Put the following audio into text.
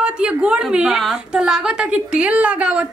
ये गोड़ में तो लागत कि तेल लगावत।